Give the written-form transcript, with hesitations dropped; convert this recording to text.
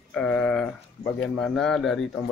Bagian mana dari tombol.